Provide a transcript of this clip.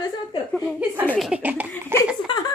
ऐसे मत करो।